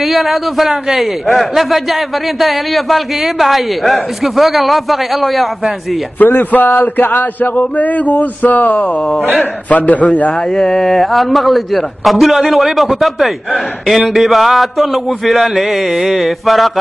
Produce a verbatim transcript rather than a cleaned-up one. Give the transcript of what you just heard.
Fiiriyaan aad u falanqeeyey, la fajacay fariintaa heliyo faalkii ii baxaye, isku foogan loo faqay, allow yaa wax fahansiiya. Filifaalka caashaqu migu soo fadhi xun yahaye aan maqli jira. Abdul, adin waliba ku tabtay in dhibaato nagu filane.